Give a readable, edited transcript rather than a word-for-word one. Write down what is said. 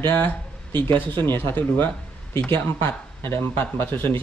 Ada 3 susun ya, 1, 2, 3, 4. Ada 4 susun di